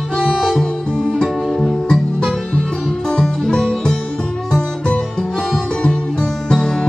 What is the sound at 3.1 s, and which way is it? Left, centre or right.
Music, centre.